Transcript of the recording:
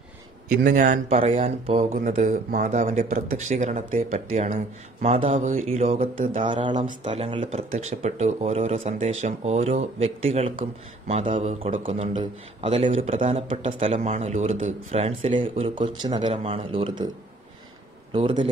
ഇന്ന് ഞാൻ പറയാൻ പോകുന്നത് മാതാവിന്റെ പ്രത്യക്ഷീകരണത്തെ പറ്റിയാണ്. മാതാവ് ഈ ലോകത്ത് ധാരാളം സ്ഥലങ്ങളിൽ പ്രത്യക്ഷപ്പെട്ടു ഓരോരോ സന്ദേശം ഓരോ വ്യക്തികൾക്കും മാതാവ് കൊടുക്കുന്നുണ്ട്. അതിലെ ഒരു പ്രധാനപ്പെട്ട സ്ഥലമാണ് ലൂർദ്. ഫ്രാൻസിലെ ഒരു കൊച്ചു നഗരമാണ് ലൂർദ്. ലൂർദിലെ.